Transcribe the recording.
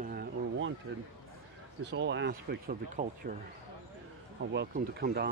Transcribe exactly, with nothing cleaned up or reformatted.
Uh, or wanted is all aspects of the culture are welcome to come down.